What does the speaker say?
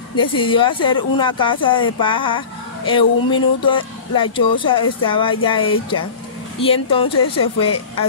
Decidió hacer una casa de paja. En un minuto la choza estaba ya hecha y entonces se fue a